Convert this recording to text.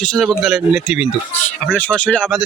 স্বেচ্ছাসেবক দলের নেতৃবৃন্দ। আপনারা সরাসরি আমাদের।